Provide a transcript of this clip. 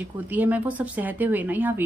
होती है। मैं वो सब सहते हुए ना यहाँ।